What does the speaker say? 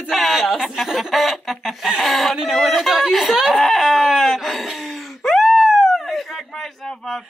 Something else. Want to know what I thought you said? Woo! I cracked myself up.